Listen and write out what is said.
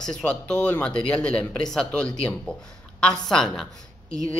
Acceso a todo el material de la empresa todo el tiempo. Asana. Y